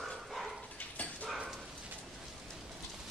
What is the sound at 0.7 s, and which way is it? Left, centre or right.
Dog, left.